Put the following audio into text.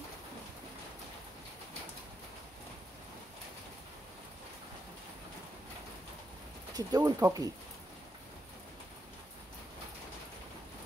What you doing, Cocky?